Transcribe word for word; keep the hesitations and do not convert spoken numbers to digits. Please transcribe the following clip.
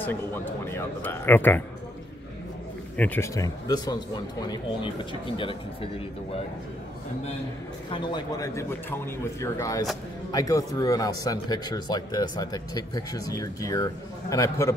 Single one twenty out the back. Okay. Interesting. This one's one twenty only, but you can get it configured either way. And then kind of like what I did with Tony with your guys, I go through and I'll send pictures like this. I take, take pictures of your gear and I put a